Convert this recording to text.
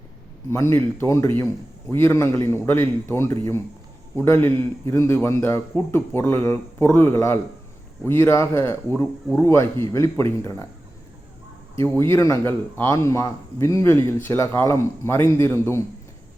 மண்ணில் தோன்றியும் உயிரினங்களின் உடலில் தோன்றியும் உடலில் இருந்து வந்த கூட்டுப் பொருள்களால் உயிராக உருவாகி வெளிப்படுகின்றன. இவ்வுயிரினங்கள் ஆன்மா விண்வெளியில் சில காலம் மறைந்திருந்தும்.